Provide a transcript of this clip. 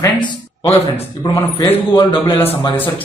Friends. Okay friends, ఇప్పుడు మనం Facebook వాళ్ళు డబ్బులు ఎలా సంపాదిస్తారో.